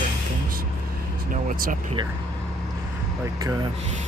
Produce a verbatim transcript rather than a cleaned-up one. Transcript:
Things to know what's up here. Like, uh,